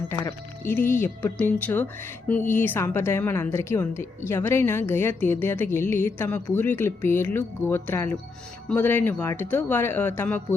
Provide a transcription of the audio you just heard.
అంటారు. ఇది ఎప్పటి నుంచో ఈ సాంప్రదాయం మనందరికీ ఉంది. ఎవరైనా గయా తీర్థయాత్రకి వెళ్ళి తమ పూర్వీకుల పేర్లు, గోత్రాలు మొదలైన వాటితో వారు తమ.